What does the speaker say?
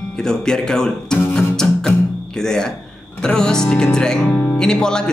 Gitu, biar gaul. Gitu ya. Terus digenjreng, ini pola.